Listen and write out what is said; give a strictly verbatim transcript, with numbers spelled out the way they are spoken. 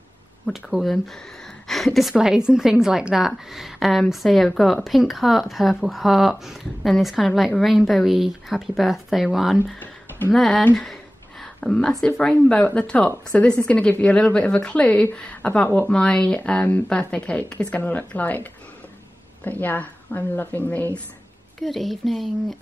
what do you call them? Displays and things like that. Um, so yeah, we've got a pink heart, a purple heart, then this kind of like rainbowy happy birthday one, and then a massive rainbow at the top. So this is gonna give you a little bit of a clue about what my um, birthday cake is gonna look like. But yeah, I'm loving these. Good evening.